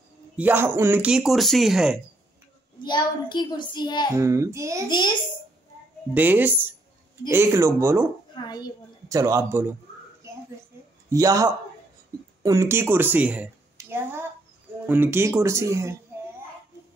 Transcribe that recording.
यह उनकी कुर्सी है। यह उनकी कुर्सी है। This. This. एक लोग बोलो। हाँ, ये बोलो। चलो आप बोलो। क्या फिर से? यह उनकी कुर्सी है। यह उनकी कुर्सी है।